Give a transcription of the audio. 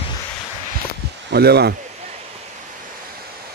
Olha lá.